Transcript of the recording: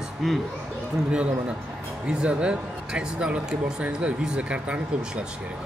Butun dunyoda mana vizada qaysi davlatga borsangizlar, Viza kartani ko'p ishlatish kerak.